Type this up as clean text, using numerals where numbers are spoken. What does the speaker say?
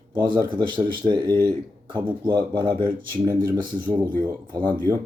Bazı arkadaşlar işte kabukla beraber çimlendirmesi zor oluyor falan diyor.